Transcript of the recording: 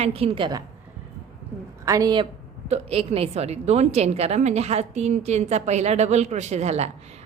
आणखीन करा आणि तो एक नाही, सॉरी, दोन चेन करा. म्हणजे हा तीन चेनचा पहिला डबल क्रोशे झाला.